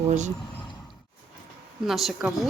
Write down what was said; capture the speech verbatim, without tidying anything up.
Боже. Наша каву.